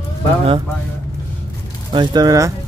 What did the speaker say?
Ajá. Ahí está, mira.